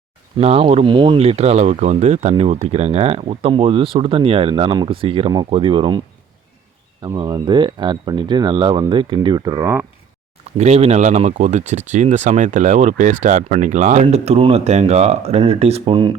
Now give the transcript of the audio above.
நான் ஒரு 3 லிட்டர் அளவுக்கு வந்து தண்ணி ஊற்றிக்கிறேங்க. ஊற்றும் போது சுடு தண்ணியாக இருந்தால் நமக்கு சீக்கிரமாக கொதி வரும். நம்ம வந்து ஆட் பண்ணிவிட்டு நல்லா வந்து கிண்டி விட்டுடுறோம். கிரேவி நல்லா நமக்கு கொதிச்சிருச்சு. இந்த சமயத்தில் ஒரு பேஸ்ட்டை ஆட் பண்ணிக்கலாம். 2 துருவன தேங்காய், 2 டீஸ்பூன்.